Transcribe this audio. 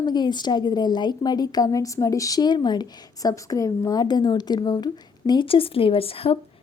ನಿಮಗೆ ಇಷ್ಟ ಆಗಿದರೆ ಲೈಕ್ ಮಾಡಿ, ಕಮೆಂಟ್ಸ್ ಮಾಡಿ, ಶೇರ್ ಮಾಡಿ. ಸಬ್ಸ್ಕ್ರೈಬ್ ಮಾಡದೆ ನೋಡ್ತಿರುವವರು nature's flavours hub.